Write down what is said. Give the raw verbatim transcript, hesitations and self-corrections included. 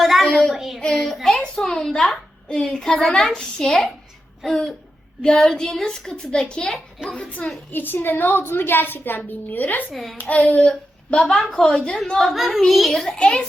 Ee, e, en sonunda e, kazanan kişi e, gördüğünüz kutudaki bu kutunun içinde ne olduğunu gerçekten bilmiyoruz. Evet. Ee, babam koydu. Ne olduğunu bilmiyoruz. En